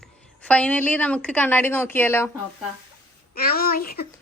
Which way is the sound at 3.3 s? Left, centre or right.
Left.